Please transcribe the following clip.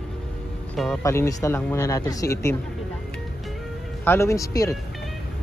So, palinis na lang muna natin si Itim. Halloween spirit.